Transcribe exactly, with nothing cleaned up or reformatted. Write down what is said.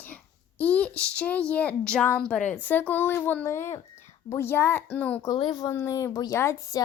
І ще є джампери. Це коли вони боя... ну, коли вони бояться.